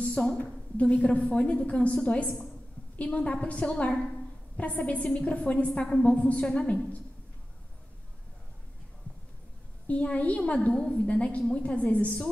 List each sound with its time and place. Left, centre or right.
0.0 s a woman's voice: centre
9.8 s a woman's voice: left
10.7 s a woman's voice: centre
11.1 s a woman's voice: left